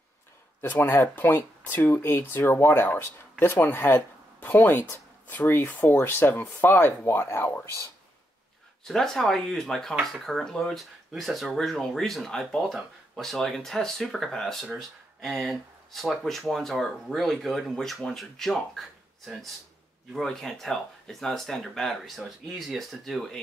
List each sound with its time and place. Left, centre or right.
0.6 s speech: left
8.8 s speech: centre